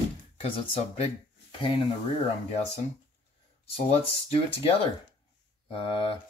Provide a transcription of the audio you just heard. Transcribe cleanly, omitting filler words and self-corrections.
because it's a big pain in the rear, I'm guessing. So let's do it together.